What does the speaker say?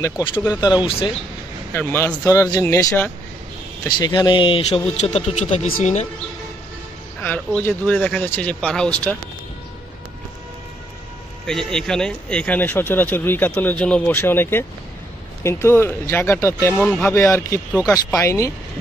অনেক কষ্ট করে তারা উঠছে। আর মাছ ধরার যে নেশা, তো সেখানে সব উচ্চতা টুচ্চতা কিছুই না। আর ওই যে দূরে দেখা যাচ্ছে যে পার হাউসটা, এই যে এখানে এখানে সচরাচর রুই কাতলের জন্য বসে অনেকে, কিন্তু জায়গাটা তেমনভাবে আর কি প্রকাশ পায়নি।